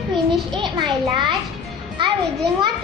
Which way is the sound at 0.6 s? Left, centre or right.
Centre.